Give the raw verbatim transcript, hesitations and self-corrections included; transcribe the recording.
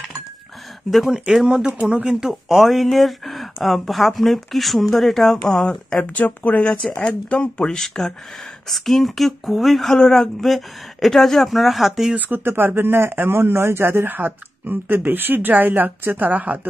দেখুন, এর মধ্যে কোনো কিন্তু অয়েলের ভাব নেই, কি সুন্দর এটা অ্যাবজর্ব করে গেছে, একদম পরিষ্কার। স্কিনকে খুবই ভালো রাখবে। এটা যে আপনারা হাতে ইউজ করতে পারবেন না এমন নয়, যাদের হাতে বেশি ড্রাই লাগছে তারা হাতে।